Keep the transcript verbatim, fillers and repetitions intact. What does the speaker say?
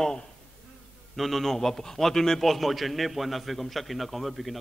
Non, non, non, on va, pas- on va tout de même pas se moquer le nez pour un affaire comme ça qui n'a qu'on veut puis qui n'a.